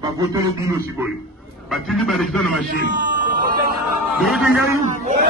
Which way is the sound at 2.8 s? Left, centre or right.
Right.